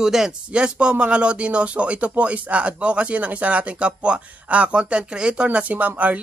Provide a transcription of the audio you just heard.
Students. Yes po mga Lodi, no? So ito po is advocacy ng isa nating kapwa content creator na si Ma'am Arlene.